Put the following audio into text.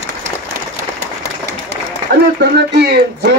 ཨ་ནི་ད་ནི་དེ་མཛད།